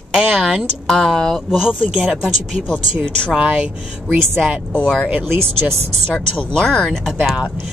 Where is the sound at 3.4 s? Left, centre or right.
Right.